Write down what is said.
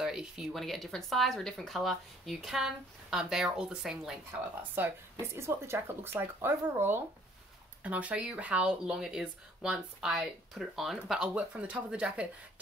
So if you want to get a different size or a different color, you can. They are all the same length, however. So this is what the jacket looks like overall. And I'll show you how long it is once I put it on, but I'll work from the top of the jacket.